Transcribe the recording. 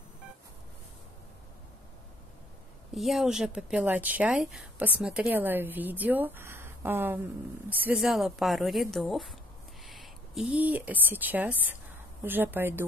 Я уже попила чай, посмотрела видео, связала пару рядов и сейчас уже пойду.